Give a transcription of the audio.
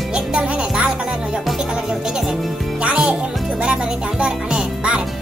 એકદમ હે ને લાલ કલરનું, જો કોફી કલર જેવું થઈ જશે, ત્યારે એ મુઠ્ઠીયું બરાબર રીતે અંદર અને બહાર.